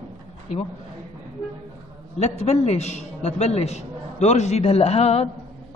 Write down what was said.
أيوه، لا تبلش، لا تبلش دور جديد. هلا هاد.